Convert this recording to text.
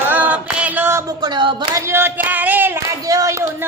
પેલો બુકડો ભર્યો ત્યારે લાગ્યો.